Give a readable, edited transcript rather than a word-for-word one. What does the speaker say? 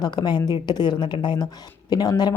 മെഹന്തി ഇട്ട് തീർന്നിട്ടുണ്ടായിരുന്നു. പിന്നെ 1.5.